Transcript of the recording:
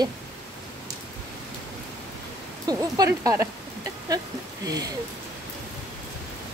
ऊपर उठा रहा है।